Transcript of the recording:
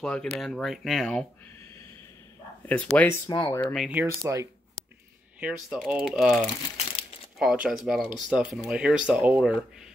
Plug it in right now. It's way smaller. I mean, here's the old, apologize about all the stuff in the way. Here's the older.